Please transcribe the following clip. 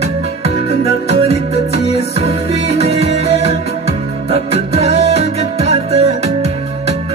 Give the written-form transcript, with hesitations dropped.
Datorită ție sunt bine, tată, dragă tată.